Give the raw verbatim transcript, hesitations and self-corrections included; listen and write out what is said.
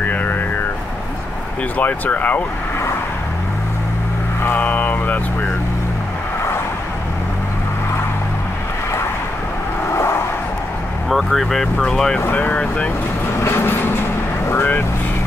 Area right here. These lights are out. Um, that's weird. Mercury vapor light there, I think. Bridge.